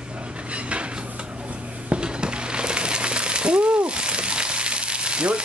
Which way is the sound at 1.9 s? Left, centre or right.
Right.